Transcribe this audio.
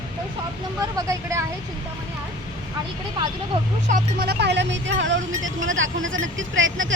तर shop number बघा, इकडे आहे चिंतामणी आर्ट आणि इकडे बाजूला भरपूर शॉप तुम्हाला पाहायला मिळते. हळूहळू मी ते तुम्हाला दाखवण्याचा नक्कीच प्रयत्न.